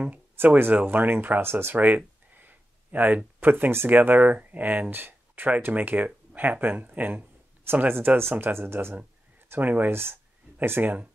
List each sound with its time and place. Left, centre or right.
0.0 s speech: right
1.8 s speech: right
9.5 s speech: right